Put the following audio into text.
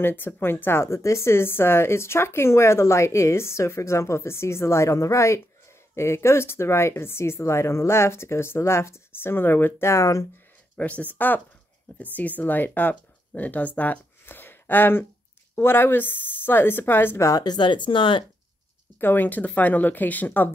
To point out that this is, it's tracking where the light is. So for example, if it sees the light on the right, it goes to the right. If it sees the light on the left, it goes to the left. Similar with down versus up. If it sees the light up, then it does that. What I was slightly surprised about is that it's not going to the final location of